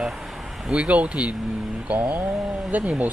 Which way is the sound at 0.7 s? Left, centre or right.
Right.